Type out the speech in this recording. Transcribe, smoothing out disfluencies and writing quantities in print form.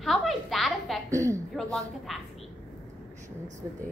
How might that affect your lung capacity? Shrinks the